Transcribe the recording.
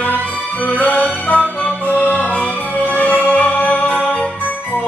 不乱なこと。